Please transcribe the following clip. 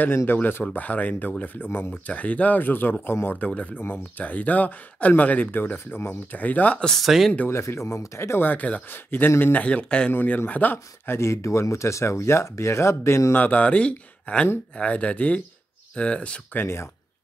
دولة البحرين دولة في الأمم المتحدة، جزر القمر دولة في الأمم المتحدة، المغرب دولة في الأمم المتحدة، الصين دولة في الأمم المتحدة، وهكذا. إذن من الناحية القانونية المحضة هذه الدول متساوية بغض النظر عن عدد سكانها.